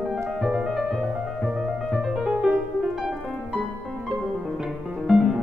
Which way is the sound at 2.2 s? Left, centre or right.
Centre.